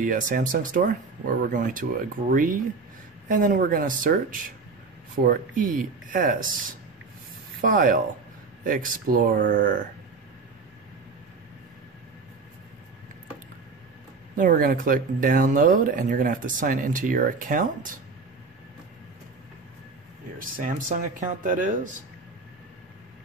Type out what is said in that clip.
Samsung store, where we're going to agree, and then we're going to search for ES File Explorer. Then we're going to click download, and you're going to have to sign into your account, your Samsung account that is.